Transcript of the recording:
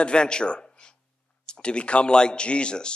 Adventure to become like Jesus.